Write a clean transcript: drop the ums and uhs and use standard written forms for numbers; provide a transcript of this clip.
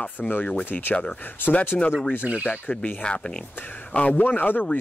Familiar with each other. So that's another reason that that could be happening. One other reason